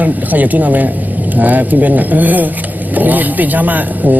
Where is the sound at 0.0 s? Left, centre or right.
Right.